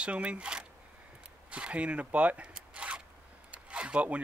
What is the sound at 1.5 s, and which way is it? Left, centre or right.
Zipper, centre.